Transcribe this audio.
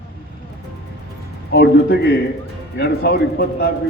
ಅವ್ರ ಜೊತೆಗೆ 2024.